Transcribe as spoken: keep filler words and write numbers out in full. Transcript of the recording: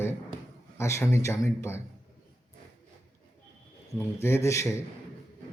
আসামি জামিন পায় এবং যে দেশে।